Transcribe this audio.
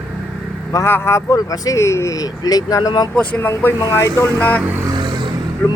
Mahahabol kasi late na naman po si Mang Boy, mga idol, na.